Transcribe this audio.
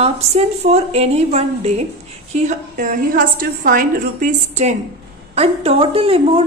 Absent for any one day, he has to fine rupees 10 and total amount.